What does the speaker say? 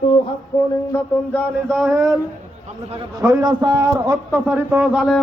হাক্কুন ইনদাতুন জানি জাহেল স্বৈরাচার অত্যাচারিত জালেম।